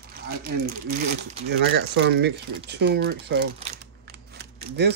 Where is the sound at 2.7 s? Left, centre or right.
Right.